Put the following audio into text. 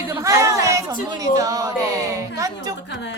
지금 하얀의 전문이죠. 네. 깐족. 어떡하나요?